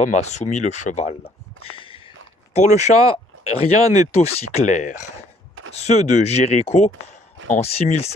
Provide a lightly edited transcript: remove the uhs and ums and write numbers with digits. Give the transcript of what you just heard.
L'homme a soumis le cheval. Pour le chat, rien n'est aussi clair. Ceux de Jéricho, en